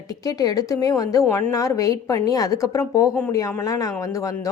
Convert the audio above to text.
Ticket எடுத்துமே வந்து 1 hour wait பண்ணி அதுக்கப்புறம் போக முடியாமலாம் நாங்கள் வந்து வந்தோம்.